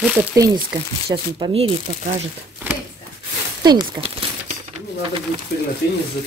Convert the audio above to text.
Это тенниска. Сейчас он померяет, покажет. Тенниска. Ну, надо будет теперь на теннис.